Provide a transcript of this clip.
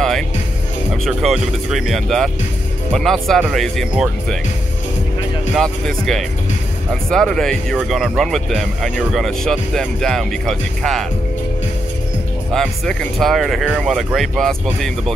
I'm sure Coach would disagree with me on that. But not Saturday is the important thing. Not this game. On Saturday, you are going to run with them and you are going to shut them down because you can. I'm sick and tired of hearing what a great basketball team the